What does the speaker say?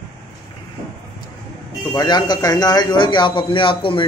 तो भाईजान का कहना है जो है कि आप अपने आप को।